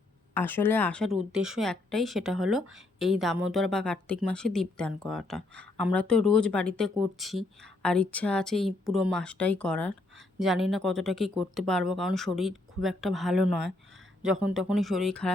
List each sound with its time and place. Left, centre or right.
0.3 s speech: centre